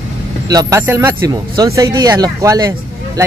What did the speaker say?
Lo pase al máximo. Son 6 días los cuales la